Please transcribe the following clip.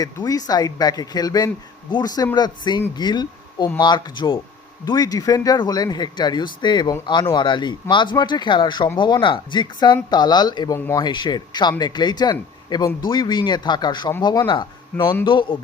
দুই সাইড ব্যাকে খেলবেন গুরসিমরত সিং গিল ও মার্ক জো। দুই ডিফেন্ডার হলেন হেক্টর ইউস্তে এবং আনোয়ার আলী। মাঝমাঠে খেলার সম্ভাবনা জিকসন, তালাল এবং মহেশের। সামনে ক্লেইটন এবং দুই উইংয়ে থাকার সম্ভাবনা নন্দ ও।